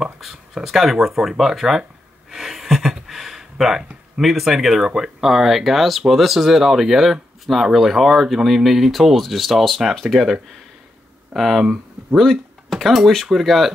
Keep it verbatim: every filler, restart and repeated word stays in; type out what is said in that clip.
Bucks. So it's gotta be worth forty bucks, right? But all right, let me get this thing together real quick. All right, guys, well, this is it all together. It's not really hard. You don't even need any tools. It just all snaps together. Um, really kind of wish we'd have got